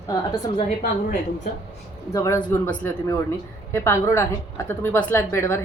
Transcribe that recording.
आता समजा हे पांघरूण आहे तुमचं, जवळच घेऊन बसले होते मी ओढणी, हे पांघरूण आहे. आता तुम्ही बसलात बेडवर.